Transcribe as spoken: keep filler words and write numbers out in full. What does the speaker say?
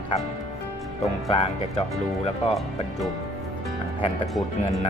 ครับ ตรงกลางจะเจาะรูแล้วก็บรรจุ แผ่นตะกรุดเงินนะ